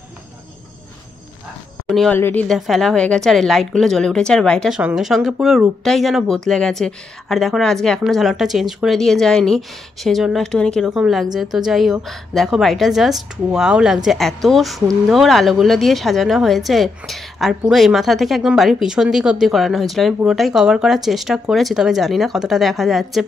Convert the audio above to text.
উনি অলরেডি ফেলা হয়ে গেছে, আর এই লাইটগুলো জ্বলে উঠেছে, আর বাড়িটার সঙ্গে সঙ্গে পুরো রূপটাই যেন বদলে গেছে। আর দেখো না, আজকে এখনও ঝালরটা চেঞ্জ করে দিয়ে যায়নি, সেজন্য একটুখানি কীরকম লাগছে। তো যাই হোক, দেখো বাড়িটা জাস্ট ওয়াও লাগছে, এত সুন্দর আলোগুলো দিয়ে সাজানো হয়েছে। আর পুরো এই মাথা থেকে একদম বাড়ির পিছন দিক অবধি করানো হয়েছিল। আমি পুরোটাই কভার করার চেষ্টা করেছি, তবে জানি না কতটা দেখা যাচ্ছে।